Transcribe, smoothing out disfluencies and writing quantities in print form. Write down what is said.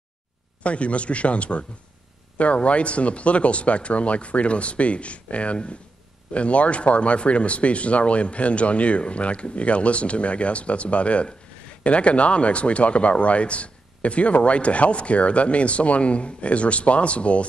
Thank you, Mr. Skjonsberg. There are rights in the political spectrum, like freedom of speech, and in large part, my freedom of speech does not really impinge on you. I mean, you got to listen to me, I guess, but that's about it. In economics, when we talk about rights, if you have a right to health care, that means someone is responsible.